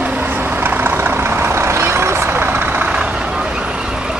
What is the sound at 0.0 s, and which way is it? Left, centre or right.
Vehicle, right.